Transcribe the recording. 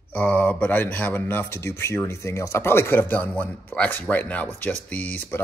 But I didn't have enough to do pure anything else. I probably could have done one actually right now with just these, but